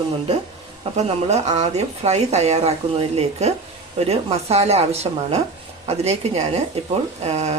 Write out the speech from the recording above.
അപ്പം നമ്മൾ ആദ്യം ഫ്രൈ തയ്യാറാക്കുന്നതിലേക്ക് ഒരു മസാല ആവശ്യമാണ്. അതിലേക്ക് ഞാൻ ഇപ്പോൾ